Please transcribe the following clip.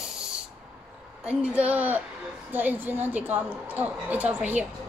I need the infinity gauntlet. Oh, it's over here.